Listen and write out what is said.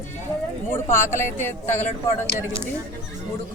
3 పాకలైతే తగలడిపోవడం జరిగింది. 3.